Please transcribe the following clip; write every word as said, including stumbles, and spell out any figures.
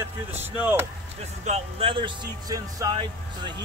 Through the snow. This has got leather seats inside, so the heat.